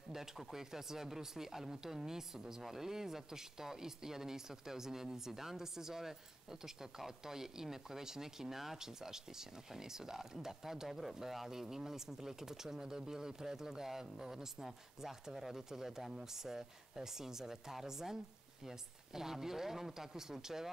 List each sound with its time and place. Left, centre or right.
0.1 s speech: centre